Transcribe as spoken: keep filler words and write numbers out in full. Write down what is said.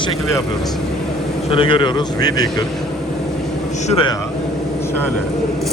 Şekilde yapıyoruz. Şöyle görüyoruz V D kırk. Şuraya şöyle.